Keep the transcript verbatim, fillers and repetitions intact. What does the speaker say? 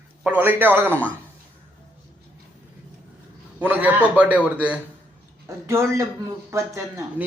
பல் வளர்க்கிட்டே வளர்க்கணுமா? உனக்கு எப்போ பர்த்டே வருது? ஜூன் முப்பத்தொன்னு. நீ.